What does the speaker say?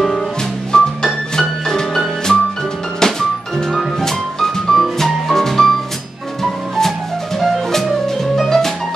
(no speech)